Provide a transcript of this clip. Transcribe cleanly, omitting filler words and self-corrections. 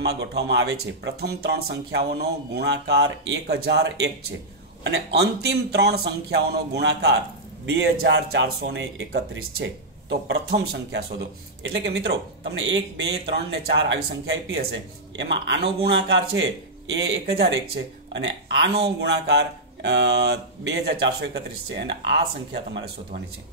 ગોઠવવામાં આવે છે. પ્રથમ ત્રણ સંખ્યાઓનો ગુણાકાર 1001 છે અને અંતિમ ત્રણ સંખ્યાઓનો ગુણાકાર 2431 છે, તો પ્રથમ સંખ્યા શોધો. એટલે કે મિત્રો, તમને 1, 2, 3 ને 4 આવી સંખ્યા આપી હશે, એમાં આનો ગુણાકાર છે એ 1001 છે અને આનો ગુણાકાર 2431 છે અને આ સંખ્યા તમારે શોધવાની છે.